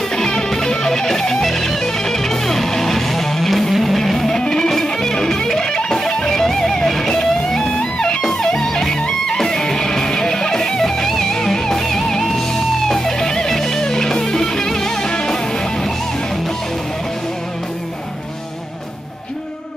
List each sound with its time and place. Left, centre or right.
0.1 s music: centre
4.4 s music: centre